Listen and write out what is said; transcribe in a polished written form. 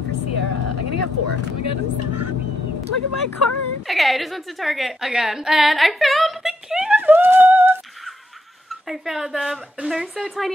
For Sierra. I'm gonna get 4. Oh my god, I'm so happy. Look at my cart. Okay, I just went to Target again and I found the candles. I found them and they're so tiny.